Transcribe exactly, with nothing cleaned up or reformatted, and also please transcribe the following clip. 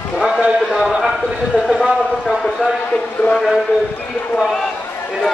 We gaan kijken naar achter is het de Tamara van Kamper. Zij zit op die belangrijke vierde plaats. En